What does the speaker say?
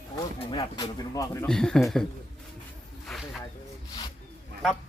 โอ้ยผมไม่อยากไปเกิดมาเป็นลูกน้องเขาเลยเนาะ ครับ